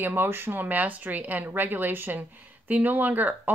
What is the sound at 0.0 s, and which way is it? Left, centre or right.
A woman's voice, right.